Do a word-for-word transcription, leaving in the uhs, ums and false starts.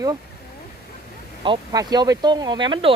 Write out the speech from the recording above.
อยู่ เอาผ้าเขียวไปต้งเอาแม่มันโดด